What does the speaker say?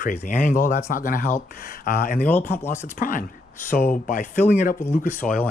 Crazy angle, that's not gonna help. And the oil pump lost its prime. So by filling it up with Lucas Oil